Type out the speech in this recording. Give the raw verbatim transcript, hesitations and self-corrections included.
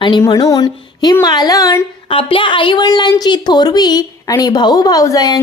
आणि म्हणून ही मालण आपल्या आईवडिलांची थोरवी आणि भाऊ भावजायांची.